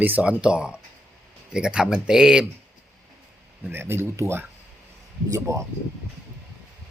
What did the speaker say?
ไปสอนต่อ แต่ก็ทำกันเต็ม นั่นแหละ ไม่รู้ตัว อย่าบอก